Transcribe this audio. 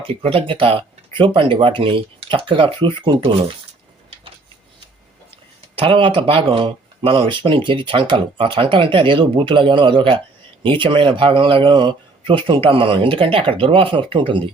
కృతజ్ఞత చూపండి, వాటిని చక్కగా చూసుకుంటూను. తర్వాత భాగం మనం విస్మరించేది చంకలు. ఆ చంకలంటే అదేదో బూతులాగానో అదొక నీచమైన భాగంలాగానో చూస్తుంటాం మనం. ఎందుకంటే అక్కడ దుర్వాసన వస్తుంటుంది.